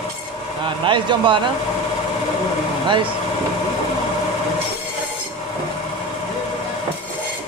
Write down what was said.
Nice jumba na? Nice.